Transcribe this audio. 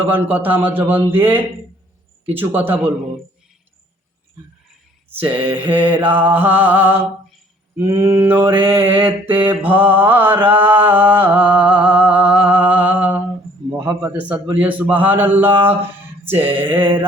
মূল্যবান কথা আমার জবান দিয়ে কিছু কথা বলবো। চেহারা নোরেতে ভরা, মোহাম্মদের সাথ বলিয়ে সুবহানাল্লাহ। চেহারা।